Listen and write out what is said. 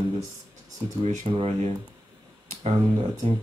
In this situation right here. And I think